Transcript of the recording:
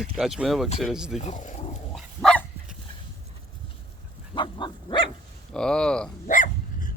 Kaçmaya bak şerefsizdeki. Aa.